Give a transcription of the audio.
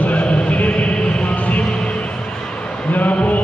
Серебренников Максим, Ярополк.